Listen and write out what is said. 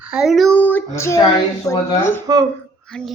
हळू आता 40 वजा हो. आणि.